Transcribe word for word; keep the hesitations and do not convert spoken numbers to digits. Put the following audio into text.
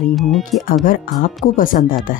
रही हूँ कि अगर आपको पसंद आता है।